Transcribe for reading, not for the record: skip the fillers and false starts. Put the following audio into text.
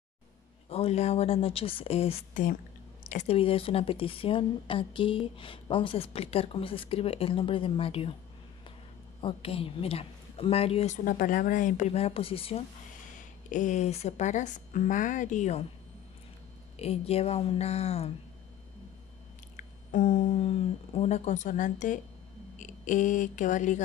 Hola, buenas noches. Este video es una petición. Aquí vamos a explicar cómo se escribe el nombre de Mario. Ok, mira, Mario es una palabra en primera posición. Separas Mario. Lleva una consonante que va ligada.